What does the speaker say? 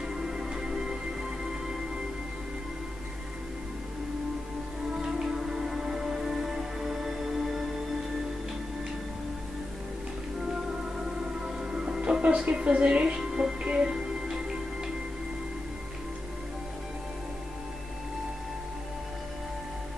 Não estou a conseguir fazer isto porque.